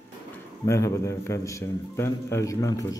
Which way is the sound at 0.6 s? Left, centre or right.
Centre.